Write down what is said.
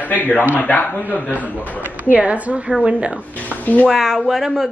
I figured, I'm like, that window doesn't look right. Yeah, that's not her window. Wow, what a